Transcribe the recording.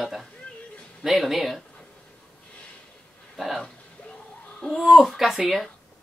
Nadie lo niega. Tarado. Uff, casi, ¿eh?